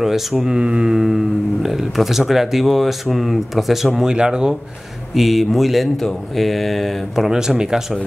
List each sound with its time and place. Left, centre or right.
0.0 s speech: centre
4.1 s speech: centre
5.1 s speech: centre
7.2 s speech: centre